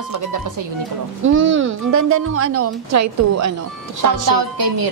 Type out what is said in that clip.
Mas maganda pa sa Uniqlo. Ang ganda nung ano, try to ano, Shout out kay.